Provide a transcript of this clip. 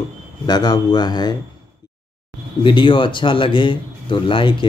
लगा हुआ है। वीडियो अच्छा लगे तो लाइक।